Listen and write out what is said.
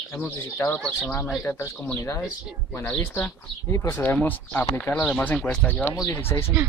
Hemos visitado aproximadamente a tres comunidades, Buenavista, y procedemos a aplicar la demás encuesta. Llevamos 16.